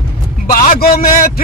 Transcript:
बागों में।